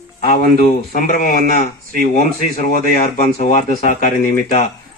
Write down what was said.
ಆ ಒಂದು ಸಂಭ್ರಮವನ್ನ ಶ್ರೀ ಓಂ ಶ್ರೀ ಸರ್ವೋದಯ ಅರ್ಬನ್ ಸೌಹಾರ್ದ ಸಹಕಾರಿ ನಿಮಿತ್ತ.